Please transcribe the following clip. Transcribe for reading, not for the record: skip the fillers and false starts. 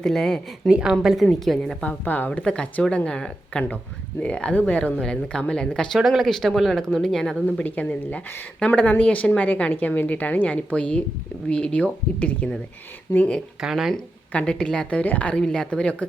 അമ്പലത്തിൽ നിൽക്കുവാണ് ഞാൻ. അപ്പോൾ അവിടുത്തെ കച്ചവടം കണ്ടോ? അത് വേറെ ഒന്നുമല്ലായിരുന്നു, കമ്മലായിരുന്നു. കച്ചവടങ്ങളൊക്കെ ഇഷ്ടംപോലെ നടക്കുന്നുണ്ട്. ഞാൻ അതൊന്നും പിടിക്കാൻ നിന്നില്ല. നമ്മുടെ നന്ദികേശന്മാരെ കാണിക്കാൻ വേണ്ടിയിട്ടാണ് ഞാനിപ്പോൾ ഈ വീഡിയോ ഇട്ടിരിക്കുന്നത്. കാണാൻ കണ്ടിട്ടില്ലാത്തവർ, അറിവില്ലാത്തവരൊക്കെ.